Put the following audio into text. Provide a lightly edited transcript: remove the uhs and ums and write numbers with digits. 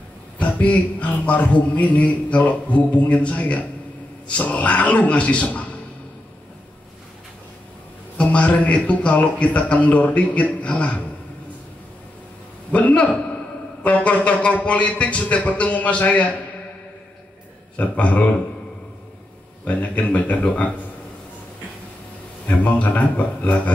Tapi almarhum ini kalau hubungin saya selalu ngasih semangat. Kemarin itu kalau kita kendor dikit kalah. Bener. Tokoh-tokoh politik setiap ketemu sama saya, Ustaz Fahrur, banyakin baca doa. Emang kenapa? Lah.